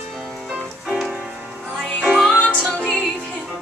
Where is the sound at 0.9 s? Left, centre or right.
Centre.